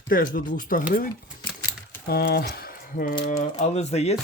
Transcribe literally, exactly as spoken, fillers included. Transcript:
Теж до двохсот гривень. А, е, але здається,